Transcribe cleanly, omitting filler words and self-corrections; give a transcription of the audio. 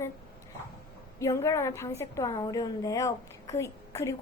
연결하는 방식 또한 어려운데요. 그리고.